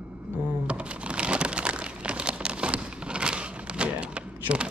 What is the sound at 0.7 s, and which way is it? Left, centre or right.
Crumpling, right.